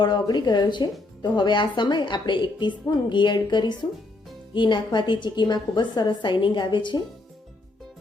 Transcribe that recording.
ગોળ ઓગળી ગયો છે, તો હવે આ સમયે આપણે 1 ટીસ્પૂન ઘી એડ કરીશું. ઘી નાખવાથી ચીકીમાં ખૂબ જ સરસ શાઇનિંગ આવે છે.